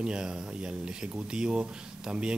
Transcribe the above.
Y al Ejecutivo también.